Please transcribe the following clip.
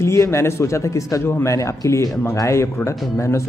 इसलिए मैंने सोचा था कि इसका जो मैंने आपके लिए मंगाया ये प्रोडक्ट, मैंने।